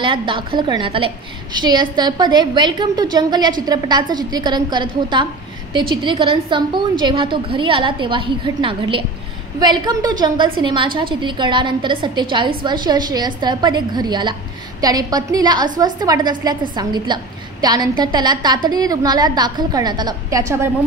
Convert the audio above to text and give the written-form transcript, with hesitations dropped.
दाखल करण्यात आले. Shreyas Talpade welcome to jungle या चित्रपटाचं चित्रीकरण करत होता. ते चित्रीकरण संपवून जेव्हा तो घरी आला तेव्हा ही घटना घडली. Welcome to jungle सिनेमाच्या चित्रीकरणानंतर 47 वर्षीय श्रेयस तळपदे घरी आला. त्याने पत्नीला अस्वस्थ वाटत असल्याचं सांगितलं. त्यानंतर त्याला तातडीने रुग्णालयात दाखल करण्यात आलं. त्याच्यावर